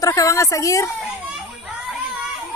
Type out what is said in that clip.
Otros que van a seguir.